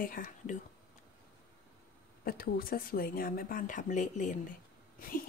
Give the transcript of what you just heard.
ค่ะ ดู ปลาทูซะสวยงามแม่บ้านทำเละเลนเลย